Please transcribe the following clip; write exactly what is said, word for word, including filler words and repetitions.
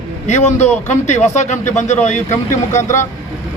ಈ ಒಂದು ಕಮಿಟಿ, ಹೊಸ ಕಮಿಟಿ ಬಂದಿರೋ ಈ ಕಮಿಟಿ ಮುಖಾಂತರ.